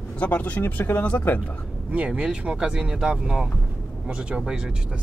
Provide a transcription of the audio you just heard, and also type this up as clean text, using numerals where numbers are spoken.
Za bardzo się nie przychyla na zakrętach. Nie, mieliśmy okazję niedawno, możecie obejrzeć test.